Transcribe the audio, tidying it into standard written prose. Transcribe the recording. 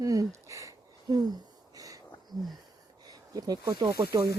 เก็บเห็ดโกโจโกโจอยู่